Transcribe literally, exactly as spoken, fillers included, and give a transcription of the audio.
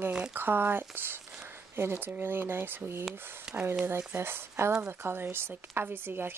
Gonna get caught. And it's a really nice weave. I really like this. I love the colors. Like, obviously you guys